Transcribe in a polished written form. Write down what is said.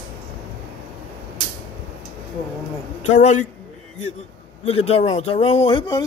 Tyrone, you look at Tyrone. Tyrone won't hit money.